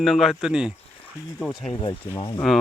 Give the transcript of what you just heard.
있는가 했더니 크기도 차이가 있지만.